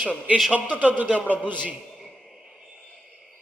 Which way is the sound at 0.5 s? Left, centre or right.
Right.